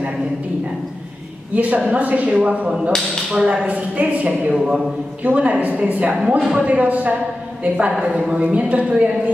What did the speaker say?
En Argentina. Y eso no se llevó a fondo por la resistencia que hubo una resistencia muy poderosa de parte del movimiento estudiantil.